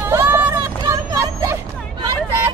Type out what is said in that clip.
Ora ka mate, mate.